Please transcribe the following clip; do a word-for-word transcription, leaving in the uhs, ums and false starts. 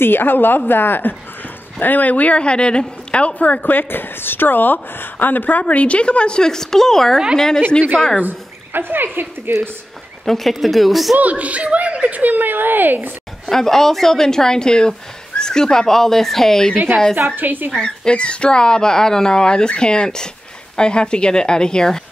I love that. Anyway, we are headed out for a quick stroll on the property. Jacob wants to explore Nana's new farm. I think I kicked the goose. Don't kick the goose. Well, she went between my legs. I've also been trying to scoop up all this hay because Jacob, stop chasing her. It's straw, but I don't know. I just can't. I have to get it out of here.